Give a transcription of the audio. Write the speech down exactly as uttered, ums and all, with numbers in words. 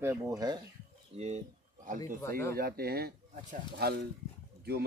पे वो है, ये हल तो सही हो जाते हैं। अच्छा। हल जो।